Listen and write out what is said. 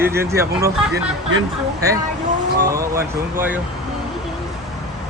ยืนเทียบมึงดูยืนเฮ้ยโอ้อ้วนสูงกว่าอยู่